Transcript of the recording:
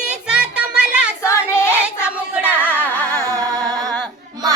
दिसत मला सोनेचा मुकडा.